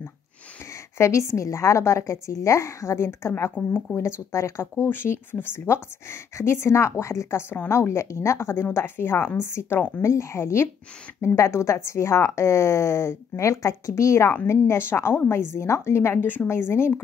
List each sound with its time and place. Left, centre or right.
0.9 s a woman's voice: left
3.5 s a woman's voice: left
4.0 s speech: left
4.8 s a woman's voice: left
9.8 s a woman's voice: left
10.0 s speech: left
14.5 s speech: left